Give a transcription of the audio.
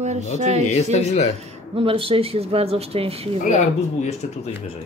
No, czyli nie jest tak źle. Numer 6 jest bardzo szczęśliwy. Ale arbuz był jeszcze tutaj wyżej.